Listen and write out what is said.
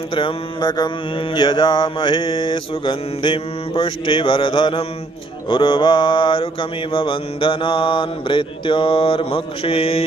त्र्यम्बकं यजामहे सुगन्धिं पुष्टिवर्धनम् उर्वारुकमिव बन्धनान् मृत्योर्मुक्षीय।